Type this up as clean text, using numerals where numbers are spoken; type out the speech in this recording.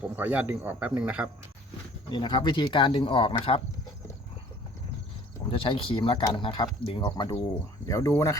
ผมขออนุญาตดึงออกแป๊บหนึ่งนะครับ นี่นะครับ วิธีการดึงออกนะครับ ผมจะใช้ครีมแล้วกันนะครับ ดึงออกมาดู เดี๋ยวดูนะ